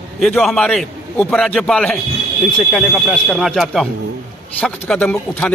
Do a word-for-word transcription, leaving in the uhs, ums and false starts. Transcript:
ये जो हमारे उपराज्यपाल हैं, इनसे कहने का प्रयास करना चाहता हूँ, सख्त कदम उठाने।